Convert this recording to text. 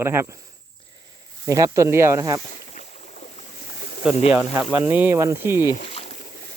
นะครับ นี่ครับต้นเดียวนะครับ ต้นเดียวนะครับ วันนี้วันที่